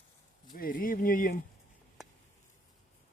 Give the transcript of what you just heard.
Вирівнюємо.